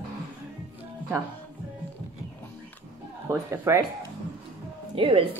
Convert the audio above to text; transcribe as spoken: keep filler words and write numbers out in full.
Now, who's the first? You will.